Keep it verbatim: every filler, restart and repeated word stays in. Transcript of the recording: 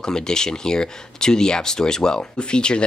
Addition here to the App Store as well. Feature that